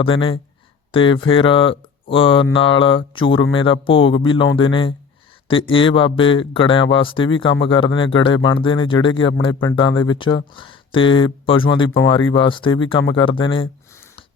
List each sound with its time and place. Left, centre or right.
0.0 s speech: left